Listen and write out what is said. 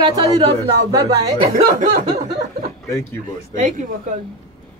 Are turning off now. Bye bye. Thank you, boss. Thank you for coming.